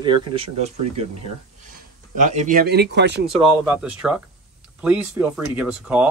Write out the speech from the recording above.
The air conditioner does pretty good in here. If you have any questions at all about this truck, please feel free to give us a call.